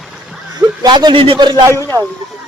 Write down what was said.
Gago, lili pa rin layo niya.